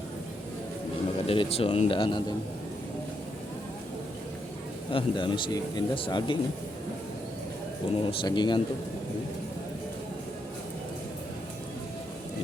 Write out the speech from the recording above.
Hindi makadiretso ang daan natin. Ah, dami si tinda, saging eh. Puno sagingan to.